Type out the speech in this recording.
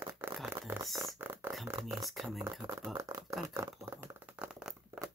Got this Company's Coming cookbook. I've got a couple of them.